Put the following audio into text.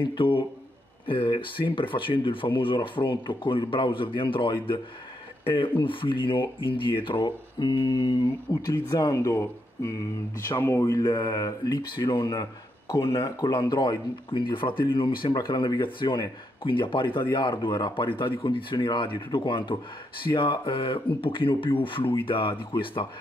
Sempre facendo il famoso raffronto con il browser di Android, è un filino indietro. Utilizzando diciamo l'Y con l'Android, quindi il fratellino, mi sembra che la navigazione, quindi a parità di hardware, a parità di condizioni radio e tutto quanto, sia un pochino più fluida di questa.